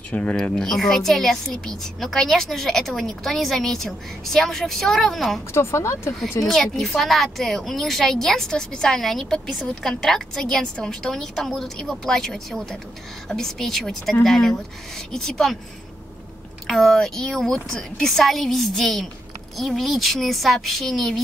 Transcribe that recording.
Очень вредные. Их хотели ослепить. Но, конечно же, этого никто не заметил. Всем же все равно. Кто, фанаты хотели Нет, не ослепить? Фанаты. У них же агентство специально, они подписывают контракт с агентством, что у них там будут и выплачивать все вот это вот, обеспечивать и так далее. Вот. И типа, и вот писали везде им, и в личные сообщения,